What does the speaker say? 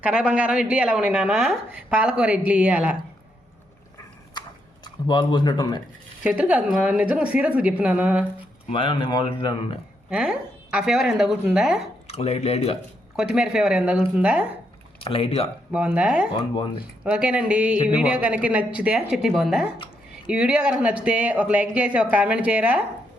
కనక బంగారం ఇడ్లీ ఎలా ఉన్నాయి నాన్న? పాలకూర ఇడ్లీ అలా. బాల్ పోసినట్టు ఉన్నాయి. చేతులు కాదు మా, నిజంగా సీరియస్గా చెప్పినాను. బాగానే ఉన్నాయి, మామూలు ఇడ్లీలానే ఉన్నాయి. ఆ? ఆ ఫేవర్ ఏం తగులుతుందా? లైట్ లైట్గా. కొత్తిమీర ఫేవర్ ఏం తగులుతుందా? లైట్గా. బాగుందా? బాగుంది బాగుంది. ఓకేనండి, ఈ వీడియో కనుక నచ్చితే, చట్నీ బాగుందా? ఈ వీడియో కనుక నచ్చితే ఒక లైక్ చేసి ఒక కామెంట్ చేయరా.